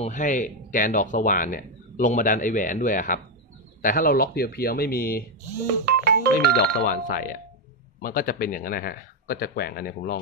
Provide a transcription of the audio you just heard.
ให้แกนดอกสว่านเนี่ยลงมาดันไอแหวนด้วยครับ แต่ถ้าเราล็อกเพียวๆไม่มี ดอกสว่านใส่อ่ะ มันก็จะเป็นอย่างนั้นนะฮะก็จะแกว่งอันนี้ผมลอง